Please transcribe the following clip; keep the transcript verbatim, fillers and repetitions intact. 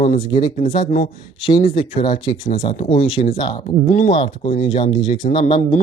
Gerektiğini zaten o şeyinizi de körelteceksiniz zaten. Oyun şeyinizi. Aa, bunu mu artık oynayacağım diyeceksiniz. Lan ben bunu